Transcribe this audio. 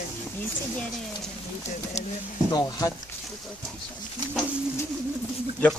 Léci, gyere! No, hát.